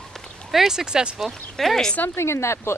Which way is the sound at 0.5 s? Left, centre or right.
Centre.